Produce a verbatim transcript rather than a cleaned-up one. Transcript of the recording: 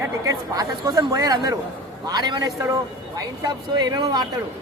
Tickets passes కోసం పోయారు అందరూ. వాడేమైనా ఇస్తాడు, వైన్ షాప్స్ ఏమేమో వాడతాడు.